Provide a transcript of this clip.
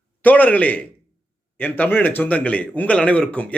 தோழர்களே, என் தமிழின சொந்தங்களே, உங்கள் அனைவருக்கும்.